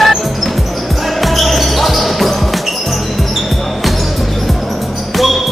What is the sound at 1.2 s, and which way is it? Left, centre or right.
Basketball bounce, centre.